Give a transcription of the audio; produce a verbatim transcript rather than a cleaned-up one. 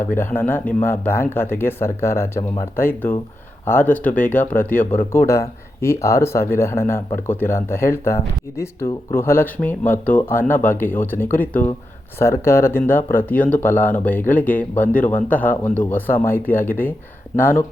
ಸಾವಿರ ಹಣನ ನಿಮ್ಮ ಬ್ಯಾಂಕ್ ಖಾತೆಗೆ ಸರ್ಕಾರ ಜಮಾ ಮಾಡ್ತಾ ಇದ್ದು, ಆದಷ್ಟು ಬೇಗ ಪ್ರತಿಯೊಬ್ಬರು ಕೂಡ ಈ ಆರು ಸಾವಿರ ಹಣನ ಪಡ್ಕೋತೀರಾ ಅಂತ ಹೇಳ್ತಾ, ಇದಿಷ್ಟು ಗೃಹಲಕ್ಷ್ಮಿ ಮತ್ತು ಅನ್ನಭಾಗ್ಯ ಯೋಜನೆ ಕುರಿತು ಸರ್ಕಾರದಿಂದ ಪ್ರತಿಯೊಂದು ಫಲಾನುಭವಿಗಳಿಗೆ ಬಂದಿರುವಂತಹ ಒಂದು ಹೊಸ ಮಾಹಿತಿಯಾಗಿದೆ. ನಾನು.